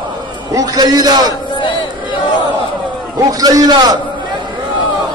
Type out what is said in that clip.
Україна! Україна!